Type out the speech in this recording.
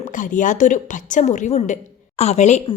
കരിയാത്തൊരു പച്ച മുറിവുണ്ട്. അവളെ.